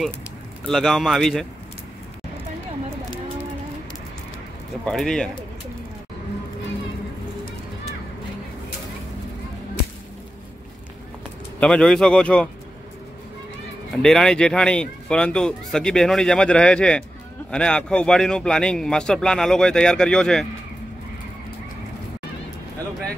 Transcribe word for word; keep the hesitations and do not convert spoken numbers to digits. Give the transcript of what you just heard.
લગાવવામાં આવી છે. પાડી દઈએ ને. તમે જોઈ શકો છો, દેરાણી જેઠાણી પરંતુ સગી બહેનોની જેમ જ રહે છે અને આખો ઉબાડીનું planning, master plan આ લોકોએ તૈયાર કર્યો છે. Hello friend.